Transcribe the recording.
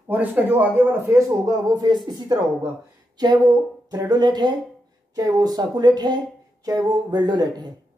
और इसका जो आगे वाला फेस होगा वो फेस इसी तरह होगा, चाहे वो थ्रेडोलेट है, चाहे वो साकुलेट है, चाहे वो वेल्डोलेट है।